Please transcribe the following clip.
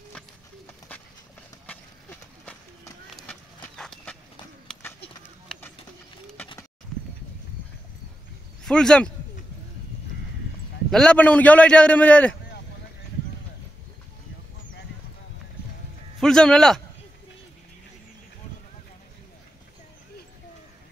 Full jump நல்லா பண்ண. உனக்கு எவ்வளோ ஹைட் ஆகுற மாதிரி யாரு? ஃபுல் ஜம்ப் நல்லா.